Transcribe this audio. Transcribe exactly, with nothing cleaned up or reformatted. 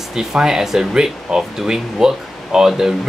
Defined as a rate of doing work or the